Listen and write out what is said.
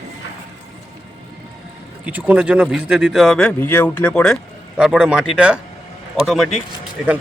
কিছুক্ষণের জন্য ভিজতে দিতে হবে। ভিজে উঠলে পরে তারপরে মাটিটা অটোমেটিক এখান।